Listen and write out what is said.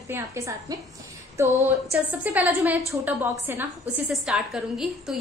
हैं आपके साथ में। तो सबसे पहला जो मैं छोटा बॉक्स है ना उसी से स्टार्ट करूंगी। तो।